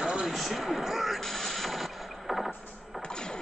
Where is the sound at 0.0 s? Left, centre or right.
Right.